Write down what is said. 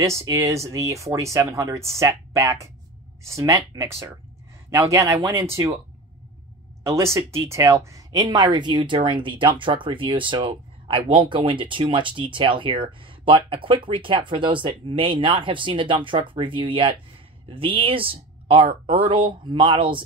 This is the 4700 setback cement mixer. Now again, I went into illicit detail in my review during the dump truck review, so I won't go into too much detail here. But a quick recap for those that may not have seen the dump truck review yet. These are Ertl models.